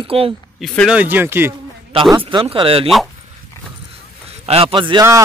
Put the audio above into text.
Lincoln e Fernandinho aqui. Tá arrastando, cara, é a linha. Aí, rapaziada.